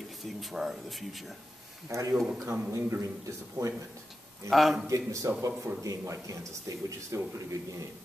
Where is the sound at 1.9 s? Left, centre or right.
Right.